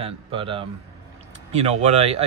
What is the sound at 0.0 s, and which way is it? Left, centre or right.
Speech, centre.